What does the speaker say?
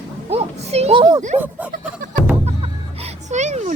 어? 수인인데? 수인물.